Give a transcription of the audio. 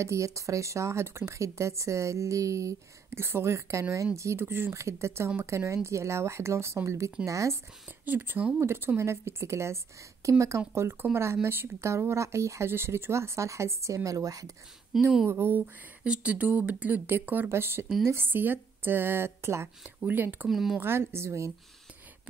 هذه هي التفريشه. هذوك المخدات اللي ال fourrure كانوا عندي، دوك جوج مخدات حتى هما كانوا عندي على واحد l'ensemble بيت النعاس، جبتهم ودرتهم هنا في بيت الكلاس. كما كنقول لكم راه ماشي بالضرورة اي حاجة شريتوها صالحه لاستعمال واحد، نوعوا، جددوا، بدلوا الديكور باش النفسية تطلع واللي عندكم ال moral زوين.